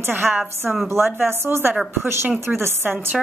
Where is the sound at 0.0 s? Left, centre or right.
Right.